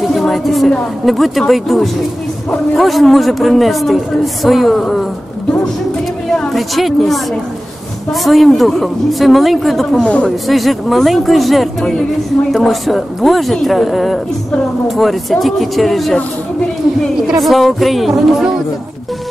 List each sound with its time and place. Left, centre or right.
0.1 s music: centre
1.0 s a man's voice: centre
6.5 s a woman's voice: centre
10.0 s speech: left
10.5 s a man's voice: centre
17.4 s a man's voice: centre